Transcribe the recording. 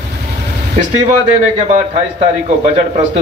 इस्तीफा देने के बाद 28 तारीख को बजट प्रस्तुत।